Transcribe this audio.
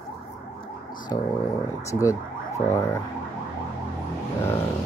So it's good for